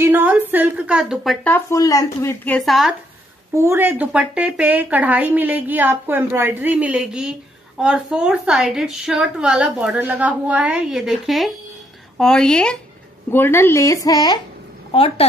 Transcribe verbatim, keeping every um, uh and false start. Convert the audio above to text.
Chinon silk का दुपट्टा full length width के साथ, पूरे दुपट्टे पे कढ़ाई मिलेगी आपको, एम्ब्रॉयडरी मिलेगी और four sided shirt वाला बॉर्डर लगा हुआ है, ये देखें। और ये गोल्डन लेस है और।